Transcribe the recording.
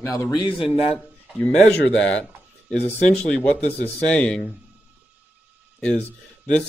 Now the reason that you measure that is essentially what this is saying is this.